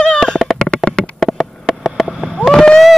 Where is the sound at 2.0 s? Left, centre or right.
Centre.